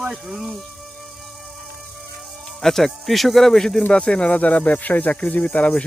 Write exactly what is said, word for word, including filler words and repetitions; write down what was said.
আচ্ছা, কৃষকেরা বেশি দিন বাঁচে, এনারা যারা ব্যবসায়ী চাকরিজীবী তারা বেশি।